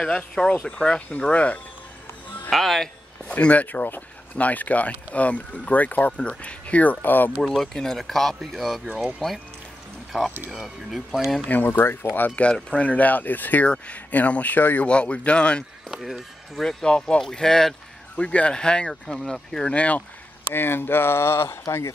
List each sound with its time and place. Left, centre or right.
0.7 s speech: centre
2.5 s a sound: centre
3.3 s speech: left
7.0 s speech: left
7.4 s speech: centre
10.1 s speech: centre
11.4 s speech: left
12.5 s speech: centre; by 14.9 s left
14.9 s speech: left
15.9 s a sound: centre
16.6 s speech: centre
18.1 s speech: left
19.7 s speech: left
20.5 s speech: left